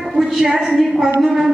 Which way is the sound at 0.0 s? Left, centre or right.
Centre.